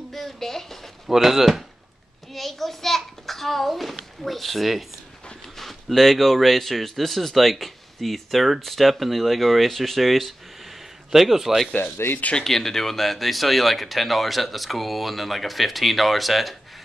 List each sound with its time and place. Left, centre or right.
0.1 s speech: centre
1.0 s a child's voice: centre
11.8 s speech: left
12.4 s speech: centre